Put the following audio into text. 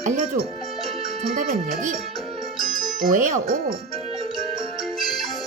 알려줘. 정답은 여기. 5예요, 5.